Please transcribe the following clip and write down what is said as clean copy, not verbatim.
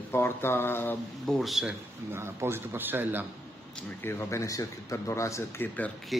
Porta borse apposito per sella, che va bene sia per borracce che per